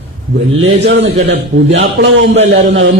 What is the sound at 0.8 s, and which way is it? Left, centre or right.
A man's voice, right.